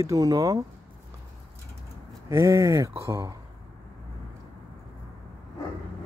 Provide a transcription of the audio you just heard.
Uno. Ecco.